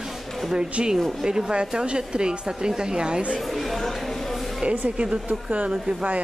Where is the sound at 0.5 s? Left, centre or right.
Right.